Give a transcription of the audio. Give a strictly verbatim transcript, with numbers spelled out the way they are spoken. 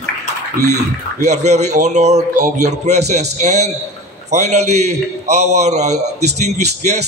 We, we are very honored of your presence. And finally, our uh, distinguished guest,